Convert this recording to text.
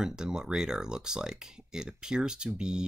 Than what radar looks like. It appears to be